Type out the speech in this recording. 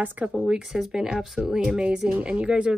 Last couple weeks has been absolutely amazing, and you guys are